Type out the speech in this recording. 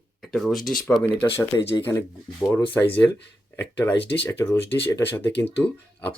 একটা roast dish পাবেন এটার সাথে। এই যে এখানে বড় সাইজের একটা রাইস ডিশ, একটা রোস্ট ডিশ, এটার সাথে কিন্তু।